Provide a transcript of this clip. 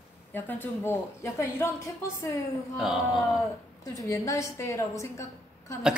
약간 좀 뭐 약간 이런 캠퍼스화도 좀 옛날 시대라고 생각하는.